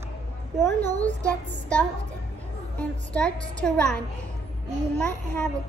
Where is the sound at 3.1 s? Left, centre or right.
Centre.